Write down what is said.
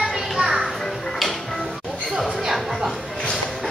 없어, 승희야, 봐봐.